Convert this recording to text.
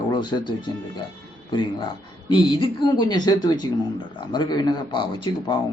எவ்வளோ சேர்த்து வச்சுன்னு இருக்க, புரியுங்களா? நீ இதுக்கும் கொஞ்சம் சேர்த்து வச்சுக்கணுன்றார். அமர்கவி என்னப்பா வச்சுக்கப்பா, உன்.